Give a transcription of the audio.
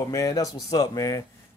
Man. That's what's up, man.